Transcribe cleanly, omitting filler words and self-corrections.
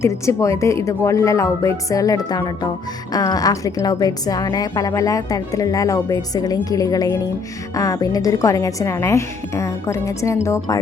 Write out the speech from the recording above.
തിരിച്ചു പോയത് ഇതുപോലുള്ള ലവ് ബേഡ്സുകളുടെ അടുത്താണ് കേട്ടോ. African love birds, അങ്ങനെ പല പല തരത്തിലുള്ള ലവ് ബേഡ്സുകളെയും കിളികളെയും. പിന്നെ ഇതൊരു കുരങ്ങച്ചനാണേ. കുരങ്ങച്ചൻ എന്തോ.